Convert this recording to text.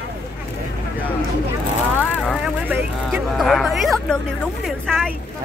Đó, quý vị, 9 tuổi mà ý thức được điều đúng điều sai.